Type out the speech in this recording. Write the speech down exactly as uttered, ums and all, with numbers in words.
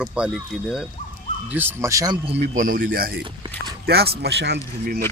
पालिकेनं जी स्मशानभूमी बनवलेली आहे, त्या स्मशानभूमीमध्ये.